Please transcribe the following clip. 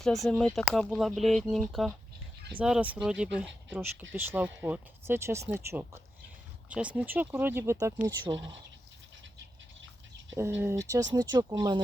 Після зими така була бледненька. Зараз вроде бы трошки пішла в ход. Це часничок. Часничок вроде бы так нічого. Часничок у мене.